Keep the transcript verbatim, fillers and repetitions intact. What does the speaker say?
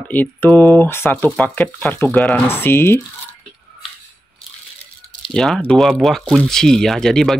Itu satu paket kartu garansi ya, dua buah kunci ya. Jadi bagi